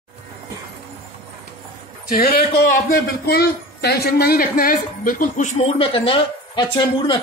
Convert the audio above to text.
चेहरे को आपने बिल्कुल टेंशन में नहीं रखना है, बिल्कुल खुश मूड में करना है, अच्छे मूड में।